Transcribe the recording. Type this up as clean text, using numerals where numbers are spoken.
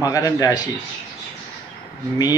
മകരം രാശി.